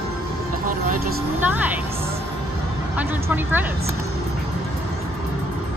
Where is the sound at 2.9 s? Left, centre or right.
Centre.